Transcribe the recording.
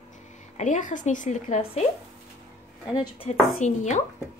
عليها خاصني نسلك راسي. أنا جبت هاد الصينية.